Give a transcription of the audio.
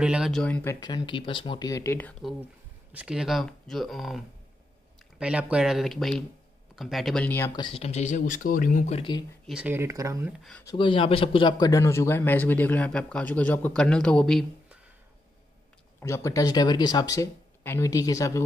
लगा join Patreon keep us motivated, तो उसकी जगह जो पहले आपको ऐड आता था कि भाई कंपैटिबल नहीं है आपका सिस्टम सही से, उसको रिमूव करके ये सही एडिट करा उन्होंने। सो गाइस यहाँ पे सब कुछ आपका डन हो चुका है। मैच भी देख लो यहाँ पे आपका आ चुका है। जो आपका कर्नल था वो भी जो आपका टच ड्राइवर के हिसाब से, NVT के हिसाब से।